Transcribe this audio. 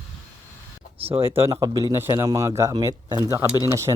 So ito, nakabili na siya ng mga gamit and nakabili na siya.